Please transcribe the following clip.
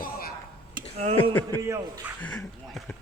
เออ มันเรียว